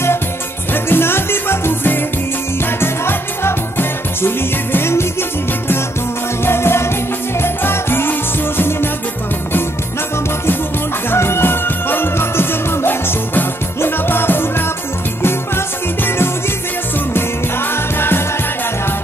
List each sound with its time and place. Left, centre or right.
0.8 s music: left
6.4 s music: left
11.1 s music: left
17.9 s music: left